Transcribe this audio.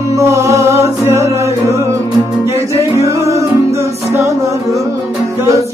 Yarayım, gece gündüz kanarım. Göz.